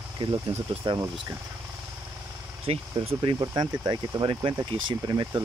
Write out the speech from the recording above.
Que es lo que nosotros estábamos buscando. Sí, pero súper importante, hay que tomar en cuenta que yo siempre meto